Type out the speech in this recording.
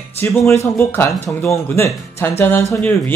지붕을 선곡한 정동원 군은 잔잔한 선율 위에.